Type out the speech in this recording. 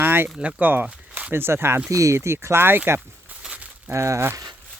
แล้วก็เป็นสถานที่ที่คล้ายกับ